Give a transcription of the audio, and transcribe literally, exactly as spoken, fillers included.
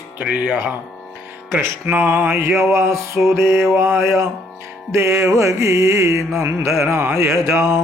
സ്ത്രിയഃ. കൃഷ്ണായ വാസുദേവായ ദേവകീനന്ദനായ ച.